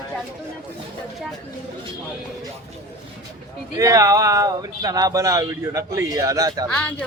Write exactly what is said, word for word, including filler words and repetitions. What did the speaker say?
ચાલતું નથી તો ચા પી પીધી. એ આવા આવી રીતના ના બનાવે વિડીયો, નકલી યાર, ના ચાલે. આ જો.